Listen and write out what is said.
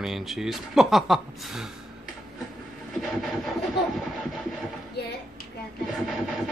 And cheese. Get it? Grand Theft.